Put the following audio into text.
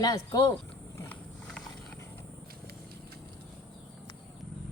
Let's go.